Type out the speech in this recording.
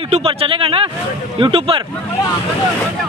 YouTube पर चलेगा ना? यूट्यूब पर।